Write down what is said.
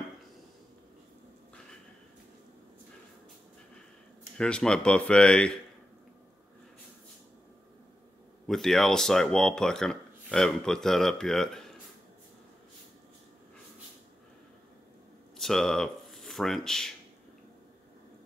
Here's my buffet with the Alacite wall puck. I haven't put that up yet. It's a French.